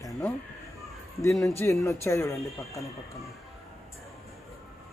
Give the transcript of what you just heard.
దీని నుంచి ఎన్ని వచ్చాయి చూడండి పక్కన పక్కన.